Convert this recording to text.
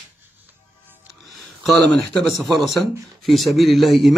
قال: من احتبس فرسا في سبيل الله.